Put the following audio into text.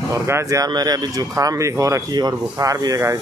और गाइस यार मेरे अभी जुकाम भी हो रखी है और बुखार भी है गाइस।